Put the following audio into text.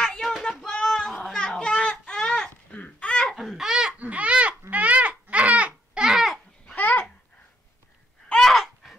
You in the balls, sucker!